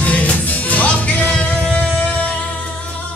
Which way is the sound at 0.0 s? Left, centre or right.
Left.